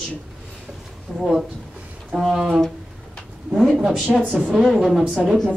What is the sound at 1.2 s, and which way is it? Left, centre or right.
A woman's voice, centre.